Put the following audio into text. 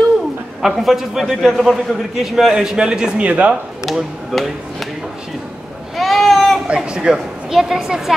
Acum faceți voi doi piatră, foarfecă, hârtie și mi-alegeți mie, da? 1, 2, 3 și... Ai câștigat. Eu trebuie să-ți